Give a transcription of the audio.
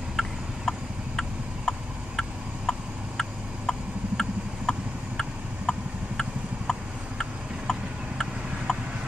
(no speech)